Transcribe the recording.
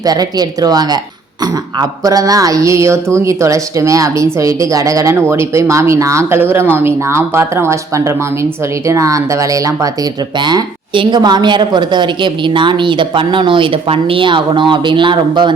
பெரட்டி எடுத்துருவாங்க. அப்புறம் தான் ஐயையோ தூங்கி தொலைச்சிட்டுமே அப்படின்னு சொல்லிட்டு கடகடன்னு ஓடி போய், மாமி நான் கழுவுறேன் மாமி, நான் பாத்திரம் வாஷ் பண்ணுறேன் மாமின்னு சொல்லிட்டு நான் அந்த வேலையெல்லாம் பார்த்துக்கிட்டு இருப்பேன். எங்கள் மாமியாரை பொறுத்த வரைக்கும் எப்படின்னா, நீ இதை பண்ணணும், இதை பண்ணியே ஆகணும் அப்படின்லாம் ரொம்ப.